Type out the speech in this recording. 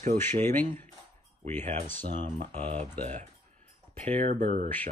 Shaving. We have some of the Pear Burr.